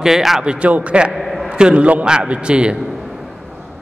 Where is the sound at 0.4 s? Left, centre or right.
Right.